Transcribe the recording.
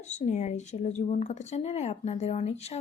স্নেহার Cello জীবন কথা চ্যানেলে আপনাদের অনেক।